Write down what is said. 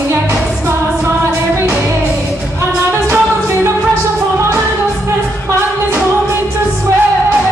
I get smarter, smarter every day. Another struggle, feel the pressure from all I spend. Madness want me to swear.